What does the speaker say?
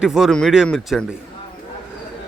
4 medium మిర్చి అండి.